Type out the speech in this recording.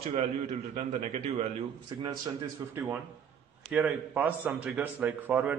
Value, it will return the negative value. Signal strength is 51. Here I pass some triggers like forward.